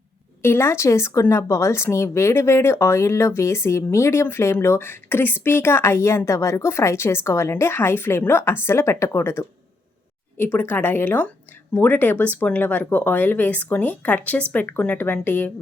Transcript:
ఇలా చేసుకున్న బాల్స్ని వేడి వేడి ఆయిల్లో వేసి మీడియం ఫ్లేమ్లో క్రిస్పీగా అయ్యేంత వరకు ఫ్రై చేసుకోవాలండి. హై ఫ్లేమ్లో అస్సలు పెట్టకూడదు. ఇప్పుడు కడాయిలో 3 టేబుల్ స్పూన్ల వరకు ఆయిల్ వేసుకొని కట్ చేసి పెట్టుకున్నటువంటి